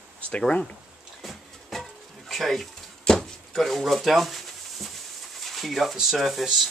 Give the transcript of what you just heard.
Stick around. Okay, got it all rubbed down, keyed up the surface.